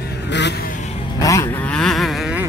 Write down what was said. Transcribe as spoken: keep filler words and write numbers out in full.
(no speech)